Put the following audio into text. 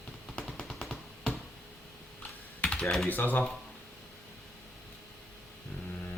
div 써서.